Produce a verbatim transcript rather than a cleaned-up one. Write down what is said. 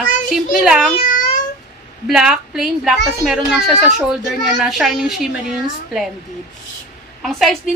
Simple lang. Black, plain black. Tapos meron lang siya sa shoulder niya na shining, shimmering, splendid. Ang size din